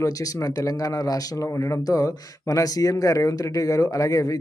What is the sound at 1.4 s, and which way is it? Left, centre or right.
Speech, left.